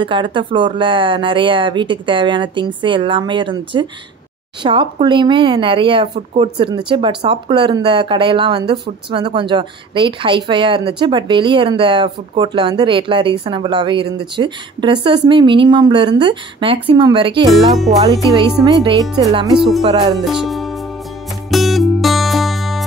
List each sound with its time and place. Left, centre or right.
0.0 s speech: right
18.6 s speech: centre
20.2 s music: centre